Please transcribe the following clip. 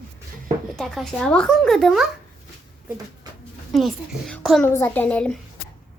Evet arkadaşlar, bakın gıdıma. Gıdım. Neyse, konumuza dönelim.